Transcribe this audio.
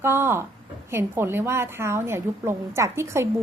ก็เห็นผลเลยว่าเท้าเนี่ยยุบลงจากที่เคยบ